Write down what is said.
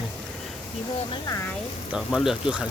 ขี้เหือมันหลาย ต้องมาเลือกอยู่ข้าง